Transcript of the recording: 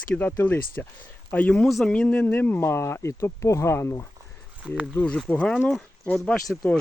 Скидати листя. А йому заміни нема. І то погано. І дуже погано. От бачите, теж.